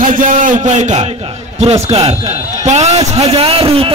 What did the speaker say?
1000 रुपए का पुरस्कार, 5000 रुपए।